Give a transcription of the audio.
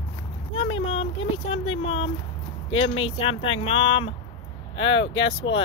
Yummy, Mom. Give me something, Mom. Give me something, Mom. Oh, guess what?